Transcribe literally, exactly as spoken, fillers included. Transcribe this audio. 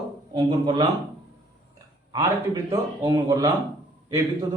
অঙ্কন করলাম, আর একটি বৃত্ত অঙ্কন করলাম। এই বৃত্ত।